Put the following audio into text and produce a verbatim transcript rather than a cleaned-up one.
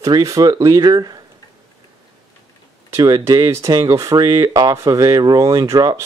Three foot leader to a Dave's Tangle Free off of a rolling drop.